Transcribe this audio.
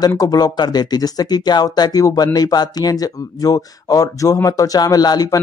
को ब्लॉक कर देती है, जिससे कि क्या होता है कि वो बन नहीं पाती हैं। जो हमारे त्वचा में लालीपन।